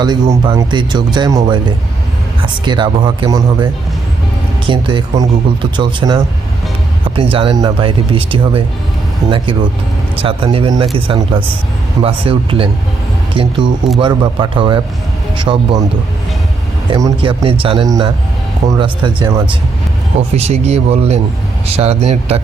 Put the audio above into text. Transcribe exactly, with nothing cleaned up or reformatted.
সকালে ঘুম ভাঙতেই চোখ যায় মোবাইলে, আজকের আবহাওয়া কেমন হবে? কিন্তু এখন গুগল তো চলছে না। আপনি জানেন না বাইরে বৃষ্টি হবে নাকি রোদ, ছাতা নেবেন নাকি সানগ্লাস। বাসে উঠলেন, কিন্তু উবার বা পাঠাও অ্যাপ সব বন্ধ। এমনকি আপনি জানেন না কোন রাস্তায় জ্যাম আছে। অফিসে গিয়ে বললেন সারাদিনের টাকা।